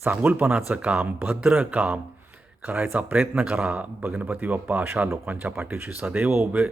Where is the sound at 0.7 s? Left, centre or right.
Right.